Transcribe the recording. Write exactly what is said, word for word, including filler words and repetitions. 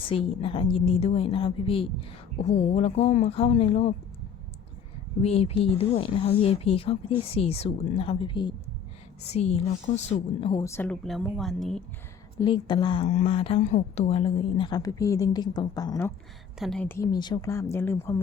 สี่นะคะ ยินดีด้วยนะคะพี่ๆโอ้โหแล้วก็มาเข้าในรอบ VIP ด้วยนะคะ VIP เข้าไปที่ สี่สิบ นะคะพี่ๆสี่แล้วก็ศูนย์โอ้โหสรุปแล้วเมื่อวานนี้ เลขตารางมาทั้ง หก ตัวเลยนะคะพี่ๆเด้งๆปังๆเนาะท่านใดที่มีโชคลาภอย่าลืมคอม